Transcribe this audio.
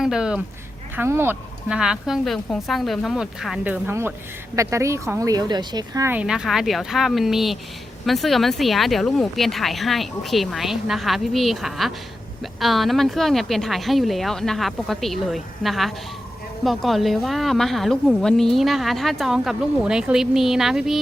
เดิมทั้งหมดนะคะ เครื่องเดิมโครงสร้างเดิมทั้งหมดคานเดิมทั้งหมด แบตเตอรี่ของเหลวเดี๋ยวเช็คให้นะคะ เดี๋ยวถ้ามันมีมันเสื่อมมันเสียเดี๋ยวลูกหมูเปลี่ยนถ่ายให้โอเคไหมนะคะ พี่ๆค่ะ น้ำมันเครื่องเนี่ยเปลี่ยนถ่ายให้อยู่แล้วนะคะ ปกติเลยนะคะ บอกก่อนเลยว่ามาหาลูกหมูวันนี้นะคะ ถ้าจองกับลูกหมูในคลิปนี้นะพี่ๆ